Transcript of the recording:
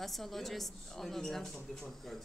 Pathologist, all of them. Maybe they have some different criteria.